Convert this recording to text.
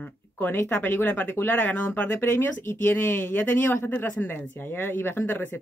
Con esta película en particular ha ganado un par de premios y ha tenido bastante trascendencia y bastante recepción.